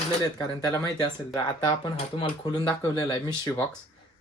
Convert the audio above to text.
आहेत, कारण त्याला माहिती असेल. तर आता आपण हा तुम्हाला खोलून दाखवलेला आहे मिस्ट्री बॉक्स.